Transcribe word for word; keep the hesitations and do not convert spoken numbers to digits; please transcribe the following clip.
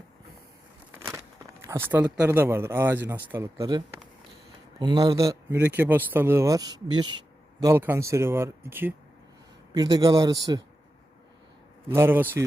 Hastalıkları da vardır. Ağacın hastalıkları. Bunlarda mürekkep hastalığı var. Bir, dal kanseri var. İki, bir de gal arısı larvası.